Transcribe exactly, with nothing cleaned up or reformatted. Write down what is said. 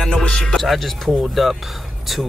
I know what she. I just pulled up to